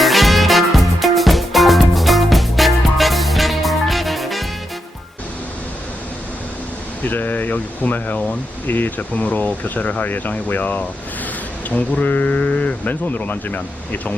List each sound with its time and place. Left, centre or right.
0.0 s music: centre
7.0 s speech: left